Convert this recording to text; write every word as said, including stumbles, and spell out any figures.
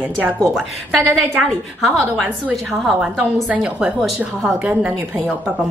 连假过完，大家在家里好好的玩 Switch，好好玩动物森友会，或者是好好跟男女朋友、爸爸。